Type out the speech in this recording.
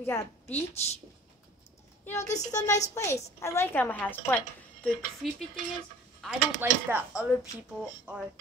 We got a beach. You know, this is a nice place. I like it at my house, but the creepy thing is, I don't like that other people are.